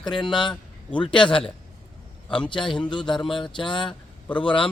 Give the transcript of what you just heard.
ठाकरेंना उलट्या झाल्या. आमच्या हिंदू धर्माच्या प्रभू राम.